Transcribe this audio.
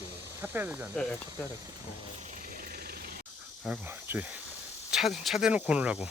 차 빼야 되지 않나? 네, 차 빼야 될 것 같아요. 아이고, 저기 차 대놓고 오느라고.